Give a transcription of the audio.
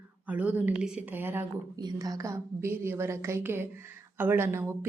ಅಳೋದು ನಿಲ್ಲಿಸಿ ತಯಾರಾಗು ಎಂದಾಗ ಬೇರೆಯವರ ಕೈಗೆ ಅವಳನ್ನು.